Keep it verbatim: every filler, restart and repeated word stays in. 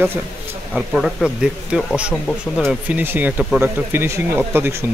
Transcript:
আছে। আর প্রোডাক্টটা দেখতে অসম্ভব সুন্দর, ফিনিশিং একটা প্রোডাক্টের ফিনিশিং অত্যাধিক সুন্দর।